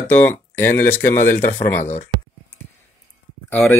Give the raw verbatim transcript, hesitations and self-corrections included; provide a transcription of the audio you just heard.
En el esquema del transformador. Ahora.